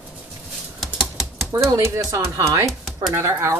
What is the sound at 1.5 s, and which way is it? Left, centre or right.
Speech, right.